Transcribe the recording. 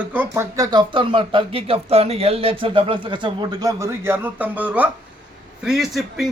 இருக்கும். பக்கா kaftan, Turkey kaftan, L, XL, double XL customer போட்டுக்கலாம். வெறும் 250 ரூபா, ஃப்ரீ ஷிப்பிங்.